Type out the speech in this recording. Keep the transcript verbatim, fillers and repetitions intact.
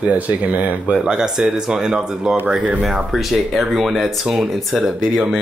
That chicken, man. But like I said, it's gonna end off the vlog right here, man. I appreciate everyone that tuned into the video, man.